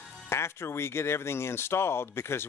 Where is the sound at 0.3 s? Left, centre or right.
Left.